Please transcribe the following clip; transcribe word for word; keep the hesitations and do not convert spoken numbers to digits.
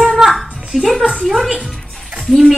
山重俊より任命。